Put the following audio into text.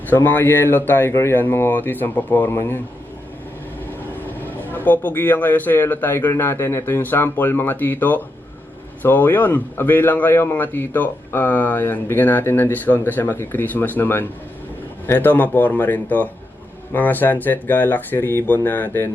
So mga yellow tiger yan mga otis, ang paporma niyan. Napopugian kayo sa yellow tiger natin. Ito yung sample mga tito. So yun, avail lang kayo mga tito. Yan, bigyan natin ng discount kasi maki-Christmas naman. Ito, maporma rin to. Mga Sunset Galaxy Ribbon natin.